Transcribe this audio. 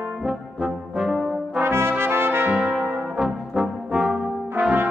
(no speech)